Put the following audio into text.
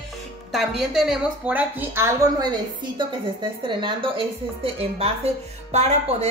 También tenemos por aquí algo nuevecito que se está estrenando, es este envase para poder